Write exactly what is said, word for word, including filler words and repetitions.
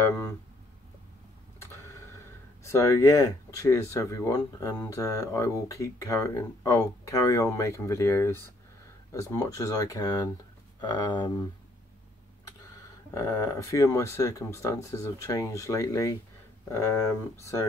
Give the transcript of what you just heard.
Um, so yeah, cheers to everyone, and uh, I will keep carrying, oh, carry on making videos as much as I can. Um, uh, a few of my circumstances have changed lately, um, so.